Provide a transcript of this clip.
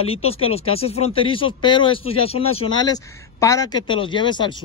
Igualitos que los que haces fronterizos, pero estos ya son nacionales para que te los lleves al sur.